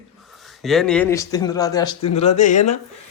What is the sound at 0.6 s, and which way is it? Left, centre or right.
Speech, centre.